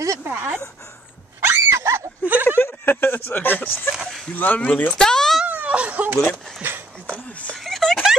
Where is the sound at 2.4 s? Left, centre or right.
Left.